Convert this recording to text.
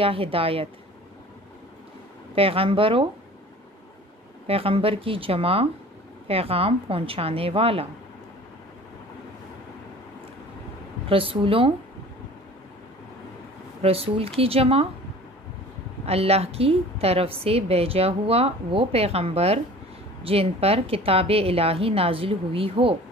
या हिदायत। पैग़म्बरों, पैग़म्बर की जमा, पैगाम पहुँचाने वाला। रसूलों, रसूल की जमा, अल्लाह की तरफ से भेजा हुआ वो पैग़म्बर जिन पर किताब इलाही नाजिल हुई हो।